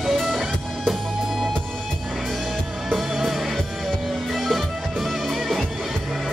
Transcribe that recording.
(no speech)